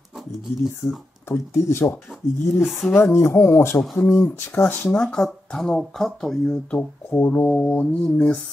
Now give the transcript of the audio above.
イギリスと言っていいでしょう。イギリスは日本を植民地化しなかったのかというところにメス。